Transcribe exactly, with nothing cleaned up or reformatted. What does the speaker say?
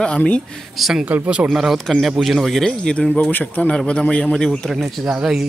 आम्ही संकल्प सोडणार आहोत, कन्यापूजन वगैरे. हे तुम्ही बघू शकता, नर्मदा मैयामध्ये उतरण्याची जागा ही.